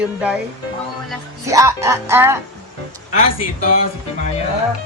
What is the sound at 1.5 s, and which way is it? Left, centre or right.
Speech, centre.